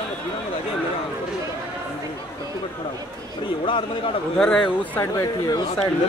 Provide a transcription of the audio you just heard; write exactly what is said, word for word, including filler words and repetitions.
अरे एवढा आतमध्ये का टाकतो? उधर है, उस साइड बैठी है, उस साइड।